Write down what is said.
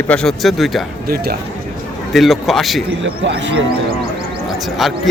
এই পাশে হচ্ছে দুইটা। দুইটা। 3,80,000। 3,80,000 টাকা। আচ্ছা, আর কি?